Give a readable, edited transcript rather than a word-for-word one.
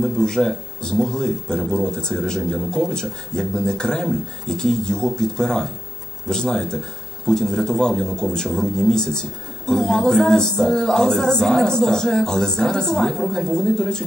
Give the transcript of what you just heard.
Ми б вже змогли перебороти цей режим Януковича, якби не Кремль, який його підпирає. Ви ж знаєте, Путін врятував Януковича в грудні місяці, коли він Ну, але привіз, так. Але зараз він не продовжує Але зараз є кредитування проблема, бо вони, до речі,